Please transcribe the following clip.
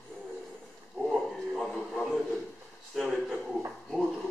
Бог і ангел-хранитель стелить таку мудру.